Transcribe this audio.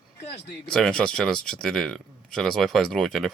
Це він зараз через Wi-Fi з другого телефону.